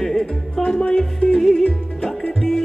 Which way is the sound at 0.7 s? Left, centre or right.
Left.